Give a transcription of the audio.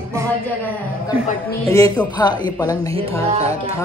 बहुत जगह है, गणपटनी। ये सोफा, ये पलंग नहीं था, शायद था।